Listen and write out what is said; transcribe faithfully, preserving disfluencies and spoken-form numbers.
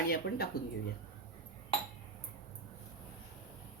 पाणी आपण टाकून घेऊया.